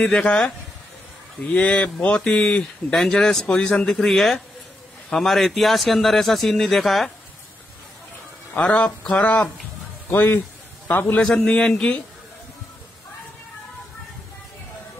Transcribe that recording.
देखा है। ये बहुत ही डेंजरस पोजीशन दिख रही है। हमारे इतिहास के अंदर ऐसा सीन नहीं देखा है। अरब खरब कोई पॉपुलेशन नहीं है इनकी।